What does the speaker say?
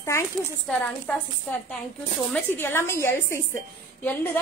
Thank you sister Anitha sister, thank you so much. இது எல்லாமே L size, எல்லு தான்.